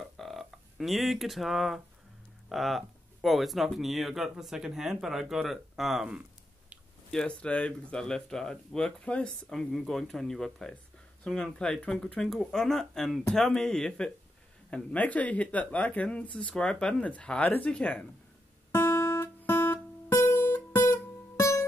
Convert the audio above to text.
New guitar. Well, it's not new. I got it for second hand, but I got it yesterday because I left our workplace. I'm going to a new workplace. So I'm going to play Twinkle Twinkle on it and tell me if it... And make sure you hit that like and subscribe button as hard as you can.